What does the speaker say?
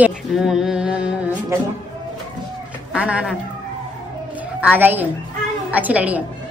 जल्दी आना आना, आ जाइए, अच्छी लग रही है।